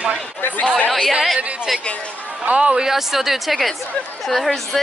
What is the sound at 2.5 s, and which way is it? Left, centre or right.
Speech, right.